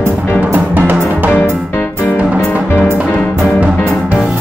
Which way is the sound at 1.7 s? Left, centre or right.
Left.